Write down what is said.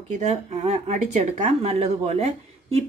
ഇത് അടിച്ചെടുക്കാം നല്ലതുപോലെ. ഈ